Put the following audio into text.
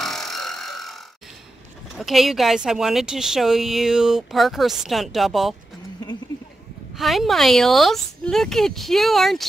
Okay, you guys, I wanted to show you Parker's stunt double. Hi, Miles. Look at you. Aren't